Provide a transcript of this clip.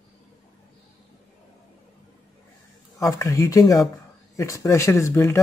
After heating up, its pressure is built